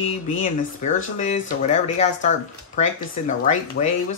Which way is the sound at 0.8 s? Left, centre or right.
Left.